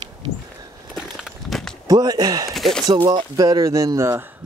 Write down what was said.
But it's a lot better than the